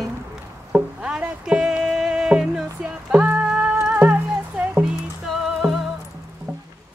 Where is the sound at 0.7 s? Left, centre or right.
Centre.